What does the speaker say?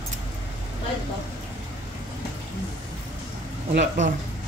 Wala pa.